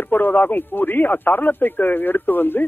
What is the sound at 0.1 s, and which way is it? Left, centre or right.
Speech, left.